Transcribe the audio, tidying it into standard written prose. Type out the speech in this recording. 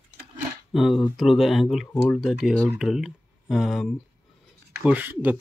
Now through the angle hole that you have drilled, push the